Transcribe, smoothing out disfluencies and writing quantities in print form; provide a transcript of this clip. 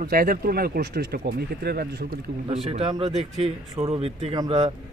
চাহিদার তুলনায় কোল্ড স্টোরেজটা কম, এই ক্ষেত্রে রাজ্য সরকার কি সেটা আমরা দেখছি। সৌরভিত্তিক আমরা।